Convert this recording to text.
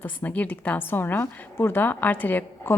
Girdikten sonra burada arteria.